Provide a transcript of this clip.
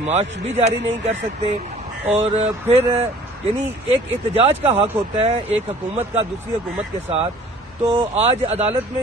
मार्च भी जारी नहीं कर सकते। और फिर यानी एक एहतजाज का हक होता है एक हुकूमत का दूसरी हुकूमत के साथ। तो आज अदालत में।